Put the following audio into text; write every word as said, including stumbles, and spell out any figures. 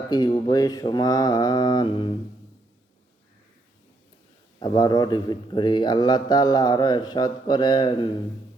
কি উভয় সমান? আবারও রিপিট করি, আল্লাহ তাআলা আরো এরশাদ করেন।